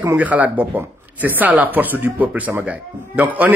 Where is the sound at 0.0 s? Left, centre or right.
Right.